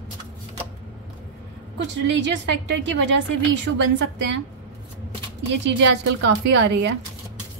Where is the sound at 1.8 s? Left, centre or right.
Right.